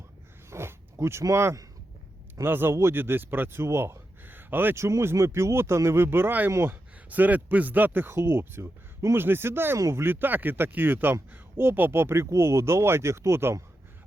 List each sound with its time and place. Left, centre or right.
0.5 s a sound: right
1.2 s speech: right
7.1 s speech: right